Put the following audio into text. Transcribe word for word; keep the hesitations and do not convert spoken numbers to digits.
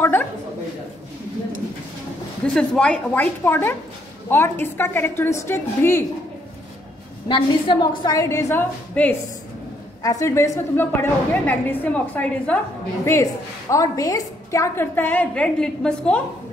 Powder, this is white powder और इसका characteristic भी magnesium oxide is a base. Acid base में तुम लोग पढ़े होंगे, magnesium oxide is a base. और बेस क्या करता है? रेड लिटमस को।